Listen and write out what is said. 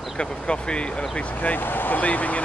A cup of coffee and a piece of cake after leaving in